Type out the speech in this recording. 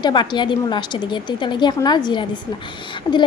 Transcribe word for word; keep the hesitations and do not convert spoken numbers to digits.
বাটিয়া দিমু লাস্টে দিকে, তো এটা লাগি এখন আর জিরা দিছি না। দিলে।